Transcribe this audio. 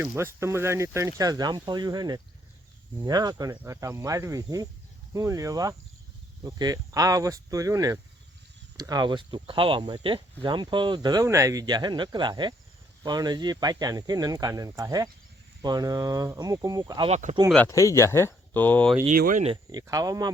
મસ્ત મજાની ત્રણ ચાર જામફળિયું છે ને, ન્યા કણે આટા મારવી હી. શું લેવા? તો કે આ વસ્તુ રહ્યું ને, આ વસ્તુ ખાવા માટે. જામફળ ધરવના આવી ગયા છે, નકરા છે, પણ હજી પાક્યા નથી, નનકા નનકા છે. પણ અમુક અમુક આવા ખટુમરા થઈ ગયા છે, તો એ હોય ને એ ખાવામાં.